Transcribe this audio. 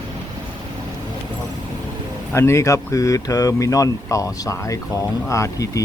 อันนี้ครับคือ terminal ต่อสายของ RTD.